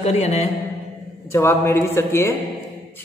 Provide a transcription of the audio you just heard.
કરી અને જવાબ મેળવી શકીએ.